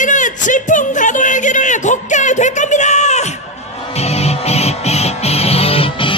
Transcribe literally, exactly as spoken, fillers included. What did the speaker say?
질풍가도의 길을 걷게 될 겁니다.